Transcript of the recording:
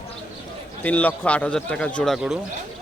3,08,000 টাকা জোড়া গরু।